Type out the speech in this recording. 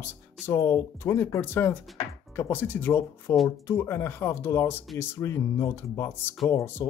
So 20% capacity drop for $2.5 is really not a bad score. So